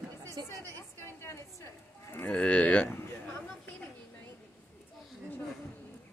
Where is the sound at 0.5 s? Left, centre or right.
Left.